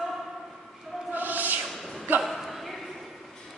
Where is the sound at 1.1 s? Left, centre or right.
Right.